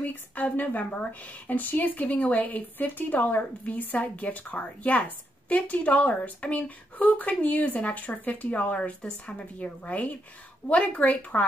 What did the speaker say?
Weeks of November, and she is giving away a $50 Visa gift card. Yes, $50. I mean, who couldn't use an extra $50 this time of year, right? What a great prize.